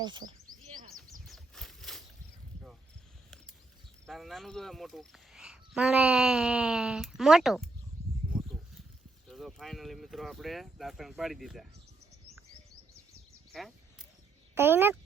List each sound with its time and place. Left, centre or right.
0.0 s speech: centre
1.2 s a sound: centre
4.0 s speech: centre
8.3 s a sound: centre
9.2 s speech: centre
13.5 s speech: centre